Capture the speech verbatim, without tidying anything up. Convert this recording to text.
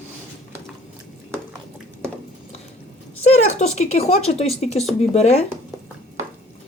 Сира хто скільки хоче, той стільки собі бере.